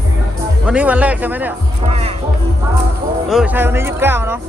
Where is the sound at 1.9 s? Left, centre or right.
Centre.